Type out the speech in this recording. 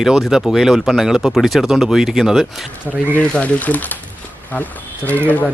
നിരോധിത പുകയില ഉൽപ്പന്നങ്ങൾ ഇപ്പോൾ പിടിച്ചെടുത്തുകൊണ്ട് പോയിരിക്കുന്നത്. ചിറയിൻകീഴ് താലൂക്കിൽ.